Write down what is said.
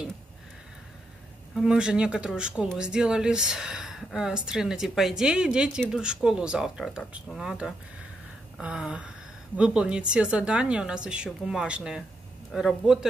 Мы уже некоторую школу сделали с Trinity. По идее, дети идут в школу завтра, так что надо выполнить все задания. У нас еще бумажные работы.